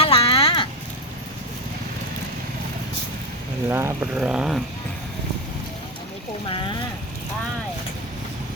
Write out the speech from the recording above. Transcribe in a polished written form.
ร้า ปลาร้า ปลาร้า อันนี้ปูม้าได้